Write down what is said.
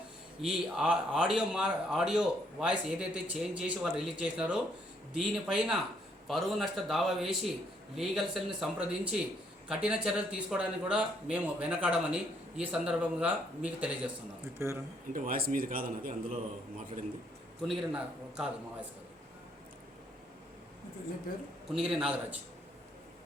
ఈ audio voice ఏదైతే change చేసి వాళ్ళు రిలీజ్ చేసినారో దీనిపైన పరువు నష్ట దావా వేసి లీగల్ సెల్ని సంప్రదించి కఠిన చర్యలు తీసుకోవడానికి కూడా మేము వెనకాడమని ఈ సందర్భంగా మీకు తెలియజేస్తున్నాం. మీ పేరు? అంటే వాయిస్ మీది కాదన్నది అందులో మాట్లాడింది. కునిగిరి కాదు, మా వాయిస్ కాదు. మీ పేరు? కునిగిరి నాగరాజ్.